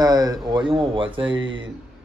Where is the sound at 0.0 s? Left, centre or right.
Centre.